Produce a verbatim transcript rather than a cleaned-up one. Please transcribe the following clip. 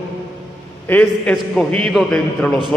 Es escogido de entre los